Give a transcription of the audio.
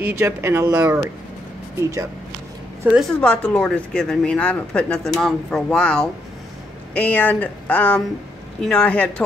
Egypt and a Lower Egypt. So this is what the Lord has given me, and I haven't put nothing on for a while. And, you know, I had told